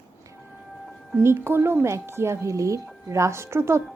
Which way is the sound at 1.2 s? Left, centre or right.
Right.